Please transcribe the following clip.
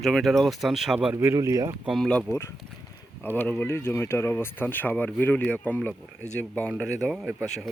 জমিটার অবস্থান সাভার বিরুলিয়া কমলাপুর। আবারও বলি, জমিটার অবস্থান সাভার বিরুলিয়া কমলাপুর। এই যে বাউন্ডারি দেওয়া, এই পাশে।